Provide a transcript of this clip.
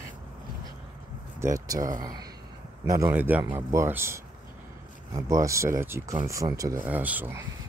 That not only that, my boss said that he confronted the asshole.